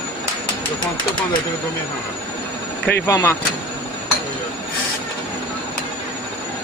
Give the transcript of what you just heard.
都放在这个桌面上了。可以放吗？可以。